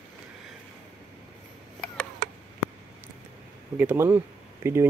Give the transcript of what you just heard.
Oke teman, video.